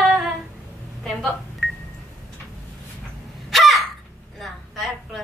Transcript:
Tempo. Ha! Nah, kayak keluar.